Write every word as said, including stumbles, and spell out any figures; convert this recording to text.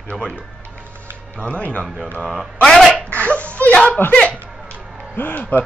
やばいよ。なないなんだよな。あ、やばい、くっそ、やっべ。